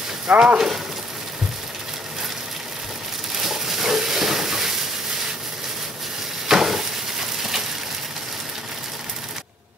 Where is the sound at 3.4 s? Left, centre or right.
Centre.